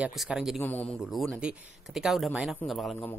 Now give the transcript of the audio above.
Aku sekarang jadi ngomong-ngomong dulu, nanti ketika udah main aku nggak bakalan ngomong.